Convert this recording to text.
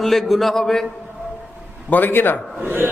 শুনলে গুনাহ হবে, বলে কি না?